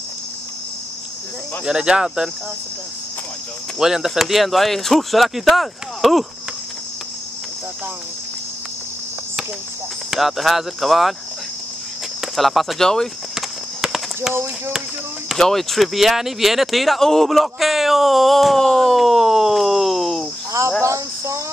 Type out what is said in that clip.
Viene Jonathan. William defendiendo ahí. Se la quitan. Jonathan has it, come on. Se la pasa Joey. Joey, Joey, Joey. Joey Triviani viene, tira. ¡Bloqueo!